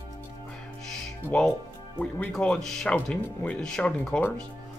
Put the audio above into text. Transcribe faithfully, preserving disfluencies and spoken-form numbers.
Sh- well, we, we call it shouting, we, shouting colors.